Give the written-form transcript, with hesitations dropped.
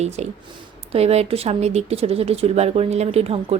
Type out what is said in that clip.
যাই। তো এবার একটু সামনের দিক একটু ছোটো ছোটো চুল বার করে নিলাম, একটু ঢং।